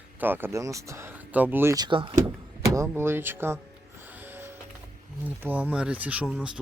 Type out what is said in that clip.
Так, а де у нас табличка? Табличка. По Америці що в нас тут?